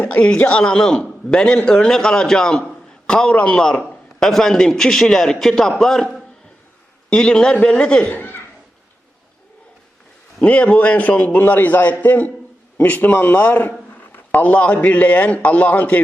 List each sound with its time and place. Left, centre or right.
0.0 s a man's voice: left
8.1 s speech: left
10.4 s a man's voice: left
14.4 s a man's voice: left